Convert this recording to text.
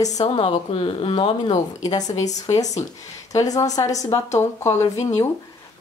Nova, com um nome novo, e dessa vez foi assim. Então eles lançaram esse batom Color Vinyl.